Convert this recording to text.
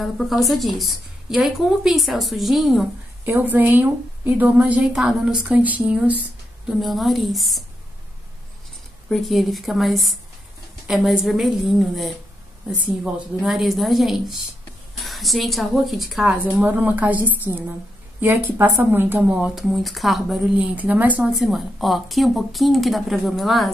Por causa disso. E aí, com o pincel sujinho, eu venho e dou uma ajeitada nos cantinhos do meu nariz. Porque ele fica mais vermelhinho, né? Assim, em volta do nariz da gente. Gente, a rua aqui de casa, eu moro numa casa de esquina. E aqui passa muita moto, muito carro barulhento, ainda mais final de semana. Ó, aqui um pouquinho que dá pra ver o melasma.